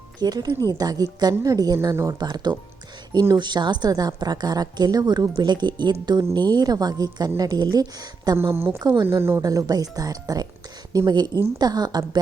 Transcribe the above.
ಎರಡನೆಯದಾಗಿ ಕನ್ನಡಿಯನ್ನು ನೋಡಬಾರ್ದು. ಇನ್ನು ಶಾಸ್ತ್ರದ ಪ್ರಕಾರ ಕೆಲವರು ಬೆಳಗ್ಗೆ ಎದ್ದು ನೇರವಾಗಿ ಕನ್ನಡಿಯಲ್ಲಿ ತಮ್ಮ ಮುಖವನ್ನು ನೋಡಲು ಬಯಸ್ತಾ ಇರ್ತಾರೆ. ನಿಮಗೆ ಇಂತಹ ಅಭ್ಯಾಸ.